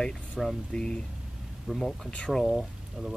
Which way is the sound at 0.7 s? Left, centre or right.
Centre.